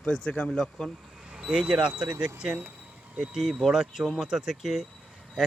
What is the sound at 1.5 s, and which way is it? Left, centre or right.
Speech, centre.